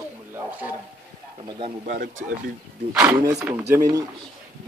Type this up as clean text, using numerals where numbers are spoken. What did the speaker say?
Ramadan Mubarak to every donors from Germany.